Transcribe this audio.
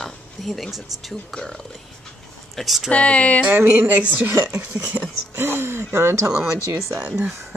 He thinks it's too girly. Extravagant. Hey. I mean, extravagant. You want to tell him what you said?